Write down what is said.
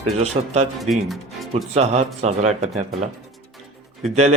प्रजासत्ताक दिन उत्साहात साजरा करण्यात आला. विद्यालय.